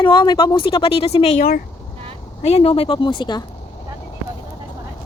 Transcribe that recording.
Ano, may pamusika pa dito si Mayor. Ayan no, may pamusika.